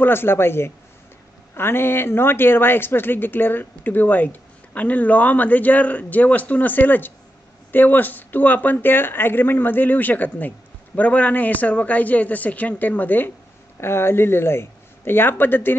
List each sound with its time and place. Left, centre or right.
0.0 s speech: left